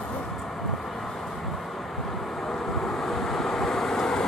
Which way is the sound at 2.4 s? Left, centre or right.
Centre.